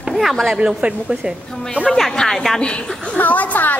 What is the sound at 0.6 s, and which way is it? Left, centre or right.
Speech, right.